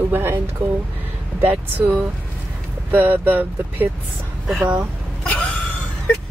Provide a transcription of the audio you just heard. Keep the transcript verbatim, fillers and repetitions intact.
Uber and go back to the the the pits, the Vaal.